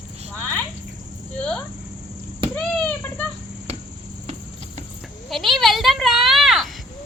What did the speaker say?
1 2 3 పట్టుకో. హెనీ వెళ్దాం రా.